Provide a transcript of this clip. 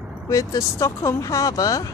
With the Stockholm Harbour.